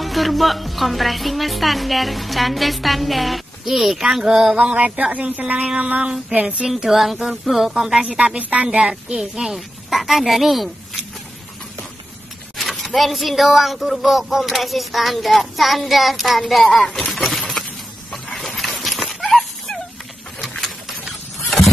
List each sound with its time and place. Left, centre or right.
0.0 s a woman's voice: centre
4.6 s speech: right
6.7 s a woman's voice: centre
12.5 s a woman's voice: centre
17.1 s a sound: centre
18.6 s dog: centre